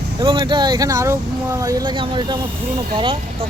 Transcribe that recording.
এবং এটা এখানে আরও এ লাগে আমার, এটা আমার পুরনো পাড়া।